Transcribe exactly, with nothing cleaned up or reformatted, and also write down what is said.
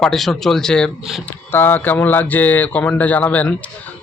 Partition চলছে। তা কেমন লাগছে কমেন্টে জানাবেন।